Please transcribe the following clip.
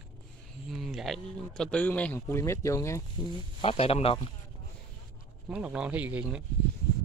Gãy có tứ mấy thằng Fulimét vô nghe. Quá tệ đâm đọt. Món đọt non thấy gì hiền nữa.